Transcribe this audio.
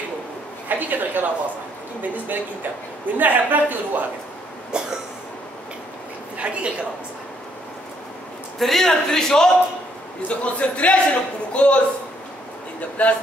موجود. حقيقة الكلام ما صح، لكن بالنسبة لك انت من ناحية practical هو هكذا. في الحقيقة الكلام ما صح. The renal threshold is the concentration of glucose in the plasma.